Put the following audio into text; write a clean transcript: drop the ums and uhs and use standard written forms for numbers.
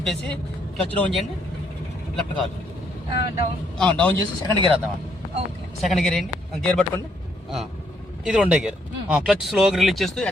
చేసి clutch down చేయండి, left కాలు డౌన్. డౌన్ చేసి second gear వేద్దామండి. Okay. Second gear వేయండి, గేర్ పట్టుకోండి. ఇది రెండో గేర్. క్లచ్ స్లోగా రిలీజ్ చేస్తూ.